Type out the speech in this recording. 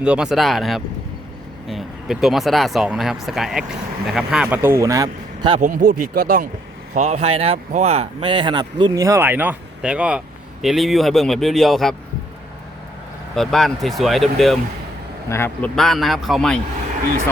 ตัวมาสด้านะครับ เนี่ยเป็นตัวมาสด้า2นะครับ Skyactiv นะครับ5ประตูนะครับ ถ้าผมพูดผิดก็ต้องขออภัยนะครับ เพราะว่าไม่ได้ถนัดรุ่นนี้เท่าไหร่เนาะแต่ก็เดี๋ยวรีวิวให้เบิ่งแบบเรียวๆครับ รถบ้านสวยๆเดิมๆนะครับรถบ้านนะครับเข้าใหม่ปี